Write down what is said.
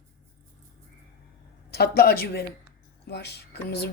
Tatlı acı biberim var. Kırmızı.